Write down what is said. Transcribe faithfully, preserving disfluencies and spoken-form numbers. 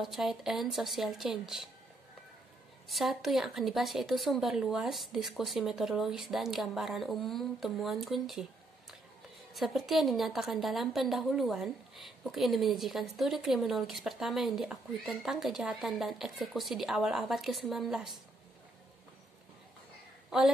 Society and Social Change. Satu yang akan dibahas yaitu sumber luas, diskusi metodologis, dan gambaran umum temuan kunci. Seperti yang dinyatakan dalam pendahuluan, buku ini menyajikan studi kriminologis pertama yang diakui tentang kejahatan dan eksekusi di awal abad kesembilan belas. Oleh